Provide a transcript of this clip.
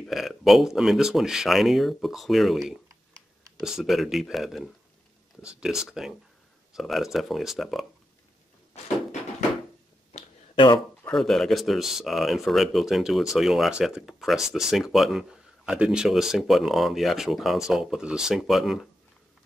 D-pad. Both, I mean, this one's shinier, but clearly this is a better D-pad than this disc thing. So that is definitely a step up. Now, I've heard that I guess there's infrared built into it, so you don't actually have to press the sync button. I didn't show the sync button on the actual console, but there's a sync button.